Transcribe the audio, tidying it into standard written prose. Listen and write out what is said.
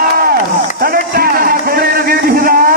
ಕುದುರೆಯನ್ನು ಗೆಲ್ಲಿಸಿದ.